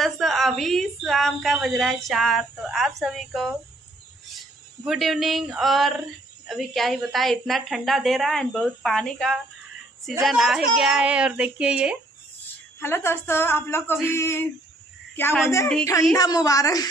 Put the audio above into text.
दोस्तों अभी शाम का बज रहा है 4, तो आप सभी को गुड इवनिंग। और अभी क्या ही बताएं, इतना ठंडा दे रहा है, बहुत पानी का सीजन आ ही गया है। और देखिए ये, हेलो दोस्तों, आप लोग को भी क्या बोलते हैं, ठंडा मुबारक।